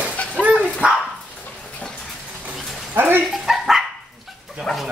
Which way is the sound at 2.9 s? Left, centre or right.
Right.